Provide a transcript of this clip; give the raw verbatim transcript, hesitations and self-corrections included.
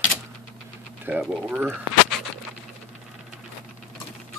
Tab over.